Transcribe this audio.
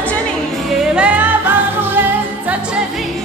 שני, ועברנו לצד שני.